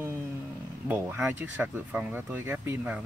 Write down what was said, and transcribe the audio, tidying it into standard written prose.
bổ hai chiếc sạc dự phòng ra, tôi ghép pin vào.